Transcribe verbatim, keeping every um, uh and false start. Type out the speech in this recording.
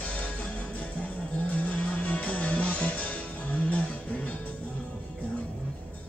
(no speech)